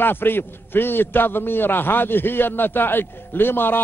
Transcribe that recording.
الغافري في تضميره. هذه هي النتائج. لمراكز.